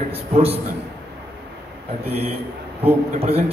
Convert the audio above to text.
Sportsman who represented.